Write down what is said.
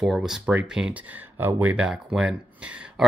With spray paint way back when.